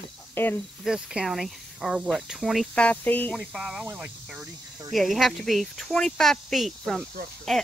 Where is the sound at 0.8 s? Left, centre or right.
Centre.